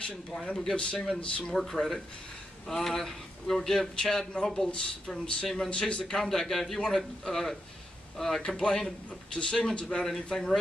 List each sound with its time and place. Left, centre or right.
0.5 s speech: centre
0.9 s speech: centre; by 6.1 s left
6.1 s speech: centre